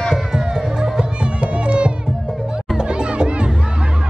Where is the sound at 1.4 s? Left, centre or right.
Right.